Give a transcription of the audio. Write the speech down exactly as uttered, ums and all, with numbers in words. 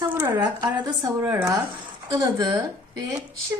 Savurarak, arada savurarak ılıdı ve şimdi